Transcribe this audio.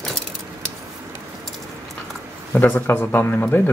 Для заказа данной модели.